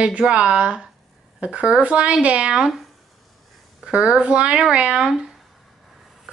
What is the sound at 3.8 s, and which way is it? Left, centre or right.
A woman's voice, centre.